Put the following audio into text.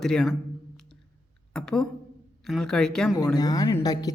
പത്തിരിയാണ്. അപ്പോൾ ഞങ്ങൾ കഴിക്കാൻ പോവാണ്. ഞാൻ ഉണ്ടാക്കിയ.